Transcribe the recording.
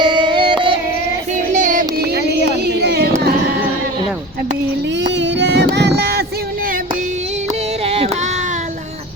રે, શિવને બીલી રે વાલા, બીલી રે વાલા, શિવને બીલી રે વાલા.